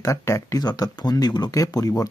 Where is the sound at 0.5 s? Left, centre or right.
Left.